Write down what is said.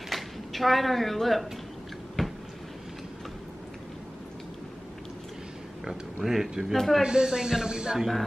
Try it on your lip. Got the ranch. I feel like this ain't gonna be that bad.